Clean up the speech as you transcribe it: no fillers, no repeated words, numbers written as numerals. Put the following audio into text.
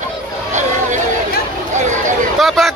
Papa.